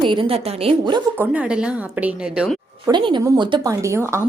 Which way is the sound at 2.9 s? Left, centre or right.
Right.